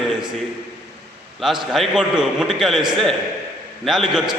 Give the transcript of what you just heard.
వేసి లాస్ట్కి హైకోర్టు ముట్టికాయలు వేస్తే నేలకి గరుచుకు.